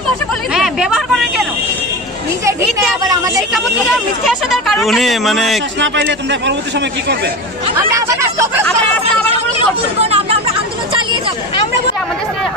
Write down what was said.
হ্যাঁ, ব্যবহার করেন কেন? নিজের আবার আমাদের শিক্ষামন্ত্রীরা মিথ্যে আশ্বাসের কারণ উনি মানে না পাইলে তোমরা পরবর্তী সময় কি করবে? আমরা আবার রাস্তা অবরোধ করবো না, আমরা আন্দোলন চালিয়ে যাব। আমরা আমাদের।